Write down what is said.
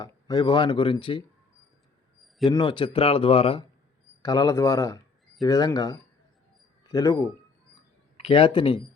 వైభవాన్ని గురించి ఎన్నో చిత్రాల ద్వారా, కళల ద్వారా ఈ విధంగా తెలుగు ఖ్యాతిని.